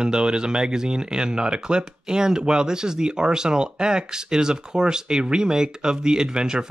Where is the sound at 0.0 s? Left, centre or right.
Right.